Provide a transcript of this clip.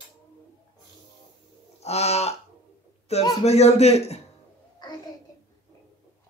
Aa, tersime geldi.